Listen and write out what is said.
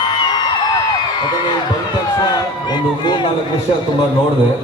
ಯಾಕಂದ್ರೆ ಇಲ್ಲಿ ಬಂದ ತಕ್ಷಣ ಒಂದು ಮೂರ್ನಾಲ್ಕು ವಿಷಯ ತುಂಬಾ ನೋಡಿದೆ.